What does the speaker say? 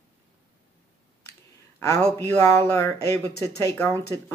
I hope you all are able to take on